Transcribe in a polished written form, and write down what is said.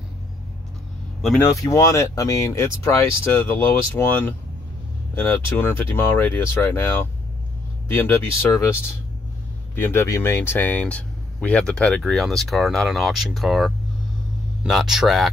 Let me know if you want it. I mean, it's priced to the lowest one in a 250-mile radius right now. BMW serviced, BMW maintained. We have the pedigree on this car, not an auction car, not tracked.